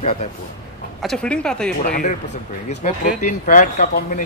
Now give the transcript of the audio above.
पे आता है पूरा। अच्छा, फीडिंग पे आता है ये पूरा? 100% फीडिंग। इसमें प्रोटीन फैट का कॉम्बिनेशन।